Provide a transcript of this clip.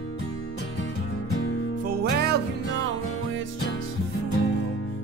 For well you know it's just a fool.